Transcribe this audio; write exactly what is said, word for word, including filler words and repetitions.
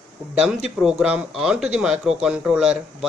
Dump the program onto the microcontroller.